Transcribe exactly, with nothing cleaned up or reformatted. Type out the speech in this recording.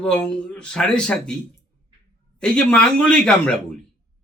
এবং সাড়ে সাতি, এই যে মাঙ্গলিক আমরা বলি।